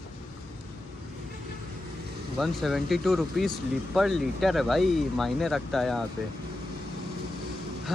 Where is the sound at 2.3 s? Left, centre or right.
Centre.